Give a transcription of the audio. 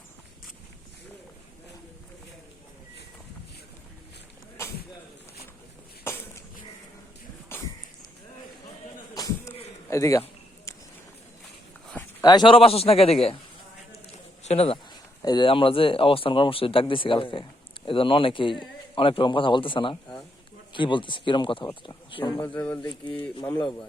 এদিকে এই সৌরভ আসিস না এদিকে, শুনে যা। এই যে আমরা যে অবস্থান কর্মসূচি ডাক দিছি কালকে, এই জন্য অনেকেই অনেক রকম কথা বলতেছে না, কি বলতেছে, কিরকম কথাবার্তা? বলতে বলতে কি মামলা হবে?